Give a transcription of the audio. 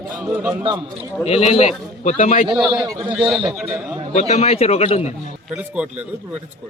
కొత్త మాయిచర్ ఒకటి ఉంది. పెట్టించుకోవట్లేదు, ఇప్పుడు పెట్టించుకోవట్లేదు.